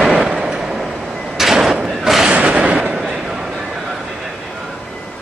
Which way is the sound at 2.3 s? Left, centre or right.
Right.